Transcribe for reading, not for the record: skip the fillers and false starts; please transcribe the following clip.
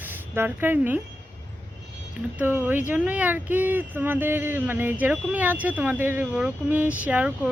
দরকার নেই। তো ওই জন্যই আর কি তোমাদের মানে যেরকমই আছে তোমাদের ওরকমই শেয়ার।